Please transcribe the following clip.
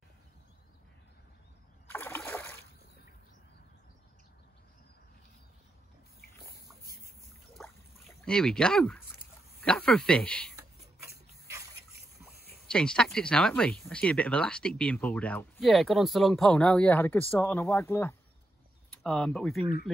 Here we go. Look at that for a fish. Changed tactics now, haven't we? I see a bit of elastic being pulled out. Yeah, got onto the long pole now. Yeah, had a good start on a waggler. But we've been